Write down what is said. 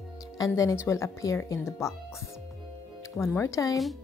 and then it will appear in the box. One more time.